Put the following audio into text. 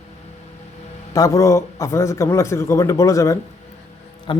তারপরও আপনাদের কাছে কেমন লাগছে একটু কমেন্টে বলে যাবেন। আমি।